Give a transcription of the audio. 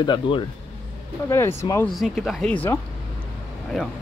Predador. Ó, galera, esse mousezinho aqui da Razer, ó. Aí, ó.